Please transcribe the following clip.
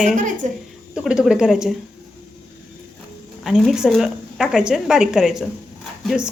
करायचं. तुकडे तुकडे करायचे आणि मिक्सरला टाकायचे आणि बारीक करायचं ज्यूस.